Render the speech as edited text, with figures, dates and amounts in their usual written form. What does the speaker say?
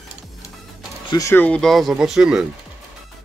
Czy się uda? Zobaczymy.